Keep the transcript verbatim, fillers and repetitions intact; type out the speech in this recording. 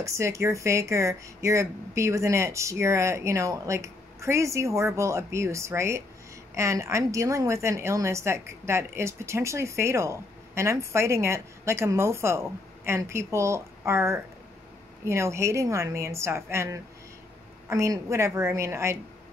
Sick, you're a faker, you're a bee with an itch, you're a, you know, like crazy, horrible abuse, right? And I'm dealing with an illness that that is potentially fatal, and I'm fighting it like a mofo, and people are, you know, hating on me and stuff. And I mean, whatever. I mean, I,